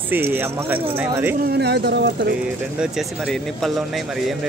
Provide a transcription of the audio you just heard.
అమ్మకానికి ఉన్నాయి. మరి ఈ రెండు వచ్చేసి మరి ఎన్ని పళ్ళు ఉన్నాయి, మరి ఏం